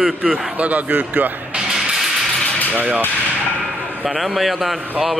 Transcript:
Kyykky, takakyykkyä. Ja tänään mä jätän.